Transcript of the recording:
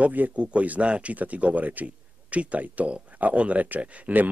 Čovjeku koji zna čitati govoreći: čitaj to, a on reče: ne.